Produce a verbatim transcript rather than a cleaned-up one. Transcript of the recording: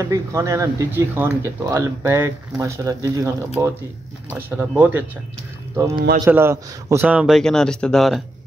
अभी खाने हैं ना डीजी खान के, तो अलबैक माशाल्लाह डीजी खान का बहुत ही माशाल्लाह बहुत ही अच्छा है। तो माशाल्लाह उसामा भाई के ना रिश्तेदार हैं।